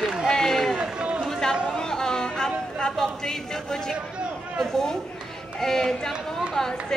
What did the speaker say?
Nous avons apporté deux petits beaux. D'abord,